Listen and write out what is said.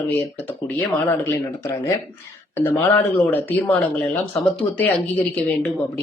ஏற்படுத்தக்கூடிய மாநாடுகளை நடத்துறாங்க. அந்த மாநாடுகளோட தீர்மானங்கள் எல்லாம் சமத்துவத்தை அங்கீகரிக்க வேண்டும்.